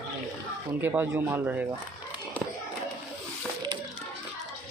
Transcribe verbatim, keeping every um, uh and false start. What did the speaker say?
उनके पास जो माल रहेगा।